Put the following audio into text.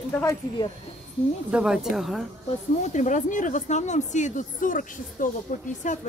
Давайте вверх. Снимите. Давайте, ага. Посмотрим. Размеры в основном все идут с 46 по 58.